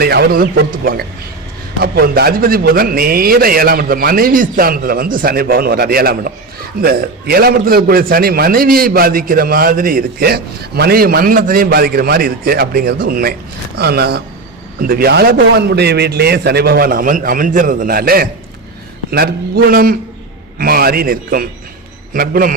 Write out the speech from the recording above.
அவர்களும் பொறுத்துக்குவாங்க. அப்போ இந்த அதிபதி புதன் நேர ஏழாம் இடத்துல மனைவி ஸ்தானத்தில் வந்து சனி பகவான் வர்றார். ஏழாம் இடம். இந்த ஏழாம் இடத்துல இருக்கக்கூடிய சனி மனைவியை பாதிக்கிற மாதிரி இருக்கு, மனைவி மன்னத்தையும் பாதிக்கிற மாதிரி இருக்கு அப்படிங்கிறது உண்மை. ஆனால் இந்த வியாழ பகவானுடைய வீட்டிலேயே சனி பகவான் அமைஞ்சிறதுனால நற்குணம் மாறி நிற்கும். நற்குணம்.